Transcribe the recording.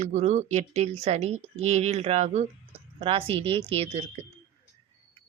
குரு, 8இல் சனி, 7இல் ராகு, ராசியிலேயே கேது இருக்குது.